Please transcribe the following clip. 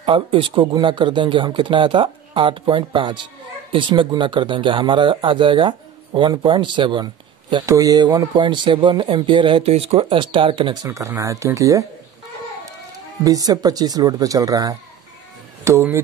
अब इसको गुना कर देंगे हम, कितना आया था 8.5, इसमें गुना कर देंगे हमारा आ जाएगा 1.7। तो ये 1.7 एम्पियर है, तो इसको स्टार कनेक्शन करना है क्योंकि ये 20 से 25 लोड पे चल रहा है। तो उम्मीद।